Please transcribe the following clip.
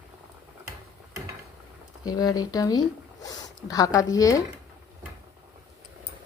এবার এটা আমি ঢাকা দিয়ে।